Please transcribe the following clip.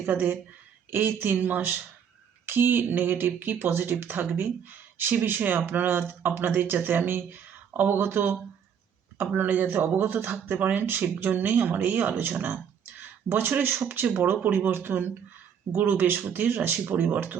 জাতিকাদের এই 3 মাস কী নেগেটিভ, কী পজিটিভ থাকবে, সে বিষয়ে আপনারা যাতে অবগত থাকতে পারেন, সেজন্যেই আমার এই আলোচনা। বছরের সবচেয়ে বড় পরিবর্তন গুরু বৃহস্পতির রাশি পরিবর্তন।